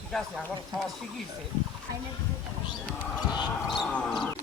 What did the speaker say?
ঠিক আছে, আমার খাওয়া শিখিয়েছে।